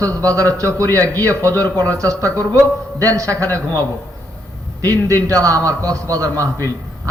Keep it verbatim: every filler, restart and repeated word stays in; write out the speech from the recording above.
কক্সবাজারের চকরিয়া গিয়ে ফজর পড়ার চেষ্টা করব, দেন সেখানে ঘুমাবো। তিন দিন টানা আমার কক্সবাজার মাহফিল।